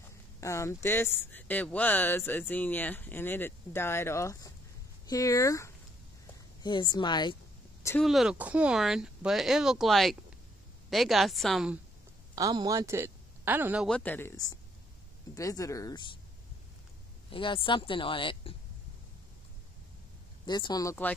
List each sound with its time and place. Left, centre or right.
0.4 s speech: centre
8.0 s speech: centre
12.4 s a man's voice: centre
17.3 s speech: centre
20.4 s speech: centre